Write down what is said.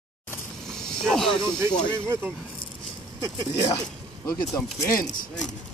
Careful they don't take you in with them. Yeah, look at them fins.